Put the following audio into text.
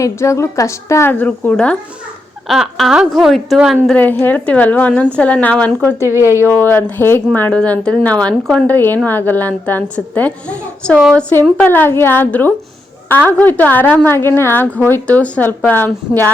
ನಿಜವಾಗ್ಲೂ ಕಷ್ಟ ಆದರೂ ಕೂಡ ಆಗೋಯ್ತು. ಅಂದರೆ ಹೇಳ್ತೀವಲ್ವ, ಒಂದೊಂದು ಸಲ ನಾವು ಅಂದ್ಕೊಳ್ತೀವಿ, ಅಯ್ಯೋ ಅದು ಹೇಗೆ ಮಾಡೋದು ಅಂತೇಳಿ. ನಾವು ಅಂದ್ಕೊಂಡ್ರೆ ಏನೂ ಆಗಲ್ಲ ಅಂತ ಅನಿಸುತ್ತೆ. ಸೊ ಸಿಂಪಲಾಗಿ ಆದರೂ ಆಗೋಯ್ತು, ಆರಾಮಾಗಿಯೇ ಆಗೋಯ್ತು. ಸ್ವಲ್ಪ.